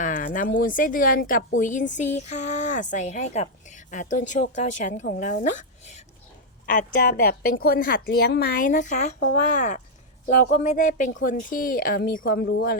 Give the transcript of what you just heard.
น้ำมูลไส้เดือนกับปุ๋ยอินทรีย์ค่ะ ใส่ให้กับต้นโชคเก้าชั้นของเราเนาะ อาจจะแบบเป็นคนหัดเลี้ยงไม้นะคะ เพราะว่าเราก็ไม่ได้เป็นคนที่มีความรู้อะไร